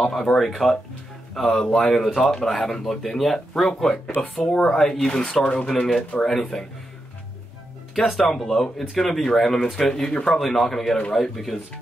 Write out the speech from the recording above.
I've already cut a line in the top, but I haven't looked in yet. Real quick, before I even start opening it or anything, guess down below. It's gonna be random. You're probably not gonna get it right because